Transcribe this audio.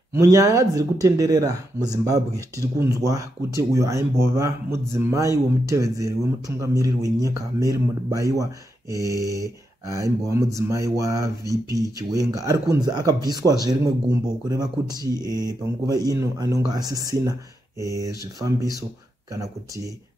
Munyaya dziri kutenderera muZimbabwe, tiri kunzwa kuti uyo aimbova mudzimai wemutevedzeri wemutungamiriri wenyika, Mary Mubaiwa, aimbova mudzimai waVP Chiwenga, ari kunzi akabviswazve rimwe gumbo, kureva kuti panguva ino anonga asisina zvifambiso kana kuti.